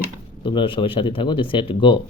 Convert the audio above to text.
তোমরা সবাই সাথে থাকো যে সেট গো।